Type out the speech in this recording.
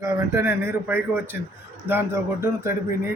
వెంటనే నీరు పైకి వచ్చింది. దాంతో గుడ్డను తడిపి.